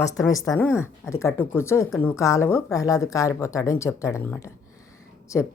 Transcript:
వస్త్రం ఇస్తాను, అది కట్టు కూర్చో, నువ్వు కాలవు, ప్రహ్లాదు కారిపోతాడు అని చెప్తాడనమాట.